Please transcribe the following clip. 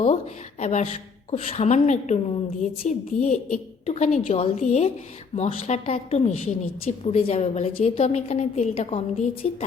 এবার খুব সামান্য একটু নুন দিয়েছি, দিয়ে একটুখানি জল দিয়ে মশলাটা একটু মিশিয়ে নিচ্ছি, পুড়ে যাবে বলে। যেহেতু আমি এখানে তেলটা কম দিয়েছি।